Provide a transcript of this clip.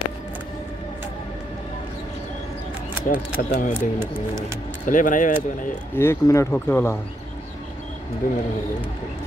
चल खत्म हो 2 मिनट में। चलिए बनाइए बनाइए तो बनाइए। 1 मिनट होखे वाला है। 2 मिनट में हो गया।